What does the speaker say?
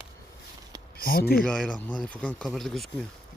Bismillahirrahmanirrahim. Furkan kamerada gözükmüyor.